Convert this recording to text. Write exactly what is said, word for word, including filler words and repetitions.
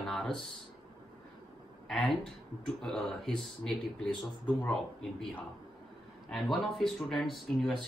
Banaras and uh, his native place of Dumraon in Bihar. And one of his students in U S.